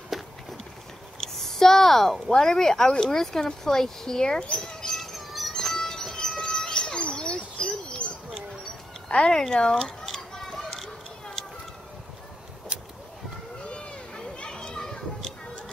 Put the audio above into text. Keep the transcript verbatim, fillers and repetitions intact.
So, what are we, are we, we're just gonna play here? Where should we play? I don't know.